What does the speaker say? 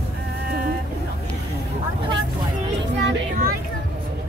I can't see, Daddy. I can't.